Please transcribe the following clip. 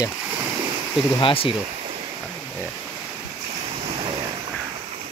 Ya, tunggu hasil. Ya. Ya.